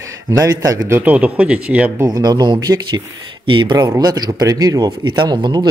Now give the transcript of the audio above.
Навіть так до того доходять, я був на одному об'єкті і брав рулеточку, перемірював, і там обманули.